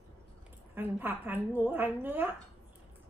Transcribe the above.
หั่นผักหั่นหมูหั่นเนื้อ